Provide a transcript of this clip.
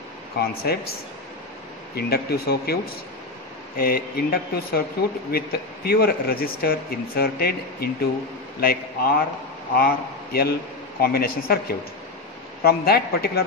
Concepts, inductive circuits, a inductive circuit with pure resistor inserted into like R, R, L combination circuit. From that particular